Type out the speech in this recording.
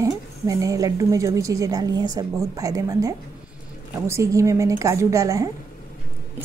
मैंने लड्डू में जो भी चीज़ें डाली हैं सब बहुत फ़ायदेमंद है। अब उसी घी में मैंने काजू डाला है।